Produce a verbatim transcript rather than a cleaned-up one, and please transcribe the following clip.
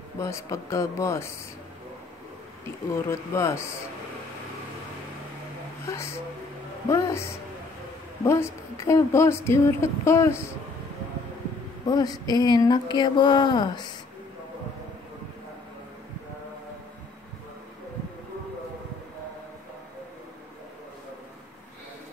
Bos pegel bos. Diurut bos. Bos, bos, bos pegel bos, diurut bos. Bos enak ya bos.